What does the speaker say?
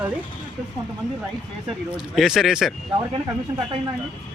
అది ప్లస్ కొంతమంది రైట్స్ వేశారు ఈ రోజు. వేసారు వేసారు. ఎవరికైనా కమిషన్ కట్ అయిందా అండి?